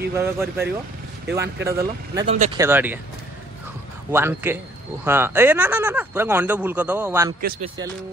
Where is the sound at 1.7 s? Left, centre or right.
Centre.